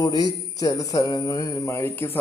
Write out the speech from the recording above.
കൂടി ചില സ്ഥലങ്ങളിൽ മഴയ്ക്ക്.